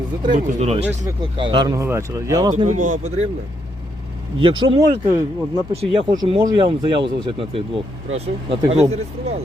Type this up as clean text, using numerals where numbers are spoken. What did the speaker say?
Затримую. Будьте здорові. Ви ж викликали. Гарного вечора. Я А вас не допомога потрібна? Якщо можете, от напишіть, я хочу, можу я вам заяву залишити на цих двох. Прошу. А ви На тих двох. зареєстрували?